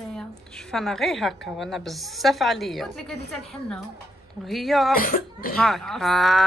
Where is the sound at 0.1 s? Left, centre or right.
Centre.